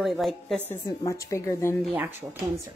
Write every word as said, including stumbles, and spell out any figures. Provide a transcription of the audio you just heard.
Like, this isn't much bigger than the actual canister.